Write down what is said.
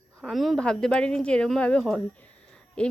আমিও ভাবতে পারিনি যে এরমভাবে হবে। এই।